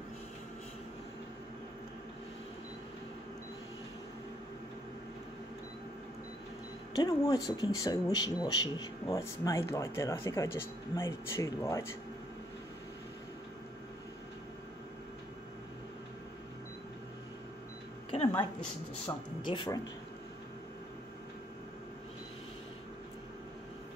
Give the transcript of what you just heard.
Don't know why it's looking so wishy-washy, why it's made like that. I think I just made it too light. I'm going to make this into something different.